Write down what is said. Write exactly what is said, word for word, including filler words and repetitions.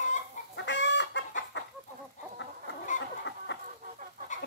(no speech)